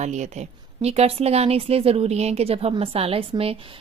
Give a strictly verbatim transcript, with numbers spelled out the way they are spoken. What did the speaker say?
लिए थे। ये कट्स लगाने इसलिए ज़रूरी हैं कि जब हम मसाला इसमें